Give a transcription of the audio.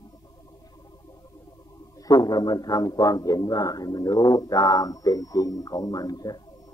ซึ่งเรามันทำความเห็นว่าให้มันรู้ตามเป็นจริงของมันซะ